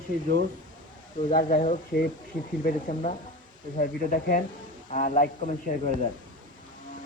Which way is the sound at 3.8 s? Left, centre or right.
Left.